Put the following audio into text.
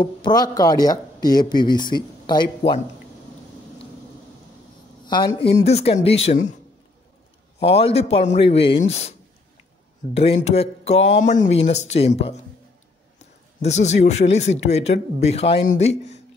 Supracardiac TAPVC type 1. And in this condition, all the pulmonary veins drain to a common venous chamber. This is usually situated behind the